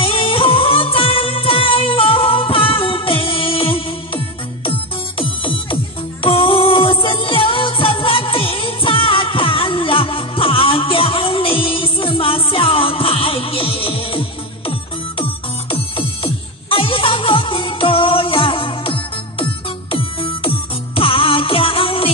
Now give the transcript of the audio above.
何站在我旁边？不是六成的警察看呀，他讲你是嘛小太监。哎呀，我的哥呀，他讲。